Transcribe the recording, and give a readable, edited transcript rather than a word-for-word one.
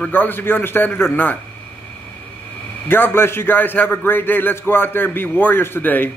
Regardless if you understand it or not. God bless you guys. Have a great day. Let's go out there and be warriors today.